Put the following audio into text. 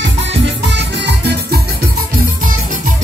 (no speech)